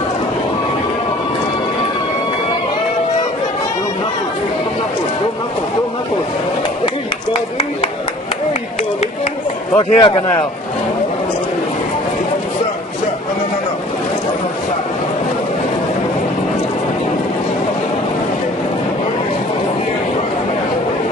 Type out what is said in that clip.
Look here, Canal. Sir, no.